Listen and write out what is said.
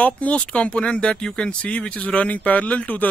Topmost component that you can see, which is running parallel to the